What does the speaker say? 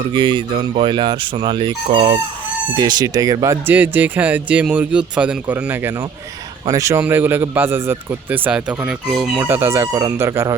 মুরগি যেমন ব্রয়লার, সোনালি, কক, দেশি টাইগার বা যে যেখানে যে মুরগি উৎপাদন করেন না কেন, অনেক সময় আমরা এগুলোকে বাজারজাত করতে চাই, তখন একটু মোটা তাজাকরণ দরকার হয়।